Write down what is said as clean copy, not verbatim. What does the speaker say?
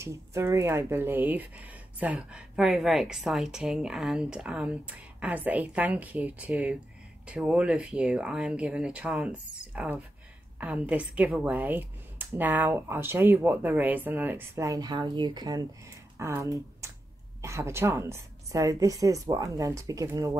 3, I believe. So very, very exciting. And as a thank you to all of you, I am given a chance of this giveaway. Now I'll show you what there is and I'll explain how you can have a chance. So this is what I'm going to be giving away.